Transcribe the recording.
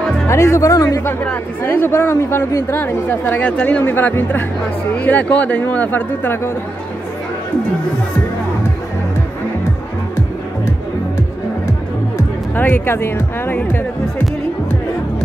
Adesso però non mi fa gratis. Adesso però non mi fanno più entrare, mi sa sta ragazza lì non mi farà più entrare. Ma sì. C'è la coda, di nuovo da fare tutta la coda. Guarda che casino, guarda che casino. Due sedie lì.